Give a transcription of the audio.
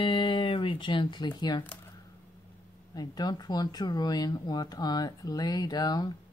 Very gently here. I don't want to ruin what I lay down.